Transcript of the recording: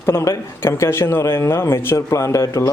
അപ്പോൾ നമ്മുടെ കംകാഷ്യ എന്ന് പറയുന്ന മെച്ചുവർ പ്ലാന്റ് ആയിട്ടുള്ള